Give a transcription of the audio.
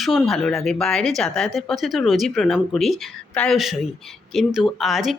ভীষণ ভালো লাগে। বাইরে যাতায়াতের পথে তো রোজই প্রণাম করি প্রায়শই, কিন্তু আজ।